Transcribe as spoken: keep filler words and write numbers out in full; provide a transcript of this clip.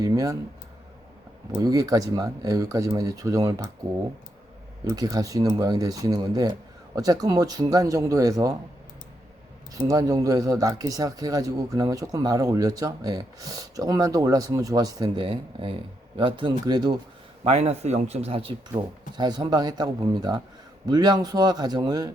면 뭐 여기까지만, 예, 여기까지만 이제 조정을 받고 이렇게 갈 수 있는 모양이 될 수 있는 건데, 어쨌든 뭐 중간 정도에서 중간 정도에서 낮게 시작해 가지고 그나마 조금 말아 올렸죠. 예. 조금만 더 올랐으면 좋았을 텐데, 예. 여하튼 그래도 마이너스 영 점 사칠 퍼센트 잘 선방했다고 봅니다. 물량 소화 과정을.